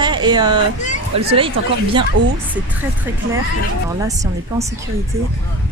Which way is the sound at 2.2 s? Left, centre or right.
Right.